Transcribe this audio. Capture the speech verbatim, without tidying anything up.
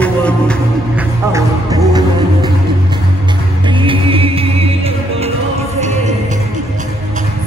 Wami.